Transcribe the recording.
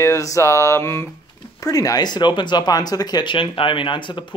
Is pretty nice. It opens up onto the kitchen, I mean onto the pool.